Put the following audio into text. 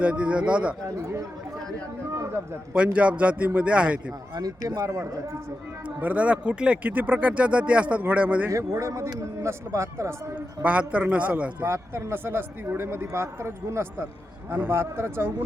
जातीच्या दादा. आणि हे तिन्ही पंजाब जाती. पंजाब जातीमध्ये आहे ते. हा, आणि ते मारवाड जातीचे. बरं दादा, कुठल्या किती प्रकारच्या जाती असतात घोड्यामध्ये? हे घोड्यामध्ये नसल 72 असते. 72 नसल असते. 72 नसल असती घोड्यामध्ये, 72च गुण असतात आणि 72 चौगुण.